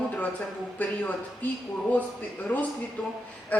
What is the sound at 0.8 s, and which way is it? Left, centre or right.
Speech, left.